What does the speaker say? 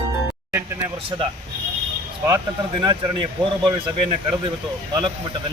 8ನೇ ವರ್ಷದ ಸ್ವಾತಂತ್ರ್ಯ ದಿನಾಚರಣೆಯ ಪೂರ್ವಭಾವಿ ಸಭೆಯನ್ನು ಕರೆದು ಇವತ್ತು ತಾಲೂಕು ಮಟ್ಟದಲ್ಲಿ.